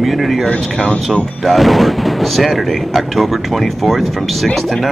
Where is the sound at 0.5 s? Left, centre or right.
Left.